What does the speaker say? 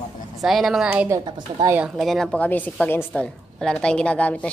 So ayan na mga idol, tapos na tayo. Ganyan lang po kabasic pag-install. Wala na tayong ginagamit na.